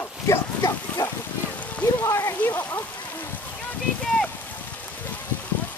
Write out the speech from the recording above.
Go, go, go. You are a hero. Go, DJ!